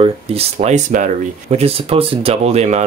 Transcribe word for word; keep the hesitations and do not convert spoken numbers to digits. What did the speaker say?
The Slice battery, which is supposed to double the amount